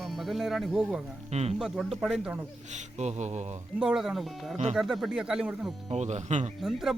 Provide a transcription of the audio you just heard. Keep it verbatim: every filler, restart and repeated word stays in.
ಮೊದಲನೇ ರಾಣಿ ಹೋಗುವಾಗ ತುಂಬಾ ದೊಡ್ಡ ಪಡೆಯನ್ನು ತಗೊಂಡು ಹೋಗ್ತದೆ. ಓಹೋ. ತುಂಬಾ ಹುಳ ತಗೊಂಡು ಹೋಗ್ತದೆ, ಅರ್ಧಕ್ಕೆ ಅರ್ಧ ಪೆಟ್ಟಿಗೆ ಖಾಲಿ ಮಾಡ್ಕೊಂಡು ಹೋಗ್ತದೆ. ಹೌದಾ? ನಂತರ.